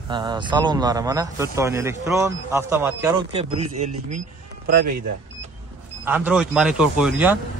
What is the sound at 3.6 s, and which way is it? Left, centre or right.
Speech, right.